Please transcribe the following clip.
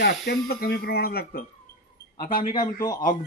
अत्यंत कमी प्रमाणात लागतं. आता आम्ही काय म्हणतो?